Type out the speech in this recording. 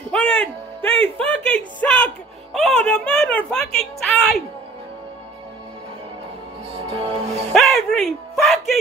Put in, they fucking suck all the motherfucking time! Every fucking